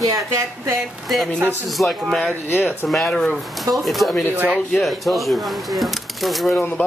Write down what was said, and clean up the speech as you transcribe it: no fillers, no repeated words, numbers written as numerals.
Yeah, that. I mean, this is like a matter. Yeah, it's a matter of. Both. I mean, it tells. Yeah, it tells you. It tells you right on the box.